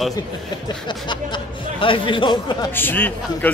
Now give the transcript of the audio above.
Hai, vino cu Și că.